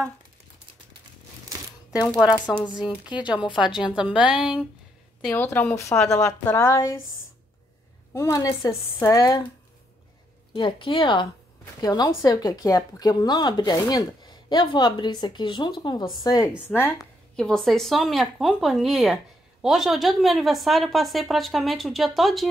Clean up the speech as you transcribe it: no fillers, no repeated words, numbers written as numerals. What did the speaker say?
Tem um coraçãozinho aqui de almofadinha também. Tem outra almofada lá atrás. Uma necessaire. E aqui, ó, que eu não sei o que que é, porque eu não abri ainda. Eu vou abrir isso aqui junto com vocês, né? Que vocês são minha companhia. Hoje é o dia do meu aniversário, eu passei praticamente o dia todinho.